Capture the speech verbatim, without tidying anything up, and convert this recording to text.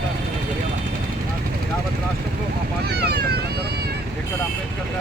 యావత్ రాష్ట్రంలో మా పార్టీ కార్యకర్తలందరూ ఎక్కడ అంబేద్కర్.